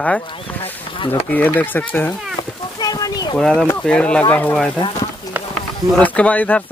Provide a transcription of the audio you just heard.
है, जो कि ये देख सकते हैं पूरा एकदम पेड़ लगा हुआ है इधर। और उसके बाद इधर।